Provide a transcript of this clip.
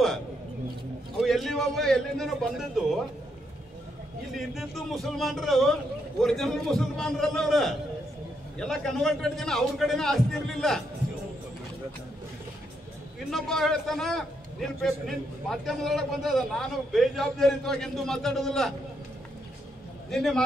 ಅವು ಎಲ್ಲಿ ಎಲ್ಲಿಂದನೂ ಬಂದಿದ್ದು. ಇಲ್ಲಿ ಇದ್ದಿದ್ದು ಮುಸಲ್ಮಾನರು, ಒರಿಜಿನಲ್ ಮುಸಲ್ಮಾನರಲ್ಲ ಅವ್ರ, ಎಲ್ಲ ಕನ್ವರ್ಟೆಡ್ ಜನ. ಅವ್ರ ಕಡೆನೇ ಆಸ್ತಿ ಇರ್ಲಿಲ್ಲ. ಇನ್ನೊಬ್ಬ ಹೇಳ್ತಾನ, ನಿನ್ ಮಾಧ್ಯಮದೊಳಗೆ ಬಂದದ, ನಾನು ಬೇಜವಾಬ್ದಾರಿತವಾಗಿ ಎಂದೂ ಮಾತಾಡೋದಿಲ್ಲ. ನಿನ್ನೆ.